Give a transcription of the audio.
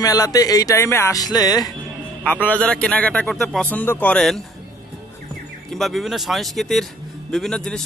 মেলাতে এই টাইমে আসলে আপনারা যারা কেনাকাটা করতে পছন্দ করেন কিংবা বিভিন্ন সংস্কৃতির বিভিন্ন জিনিস।